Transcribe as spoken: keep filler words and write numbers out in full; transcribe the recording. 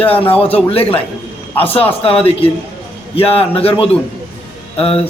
नावाचा उल्लेख नाही. असं असताना देखील या नगरमधून अ,